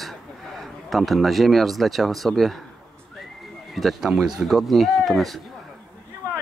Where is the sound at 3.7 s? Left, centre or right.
Centre.